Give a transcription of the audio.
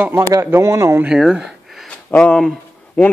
Something I got going on here. Wanted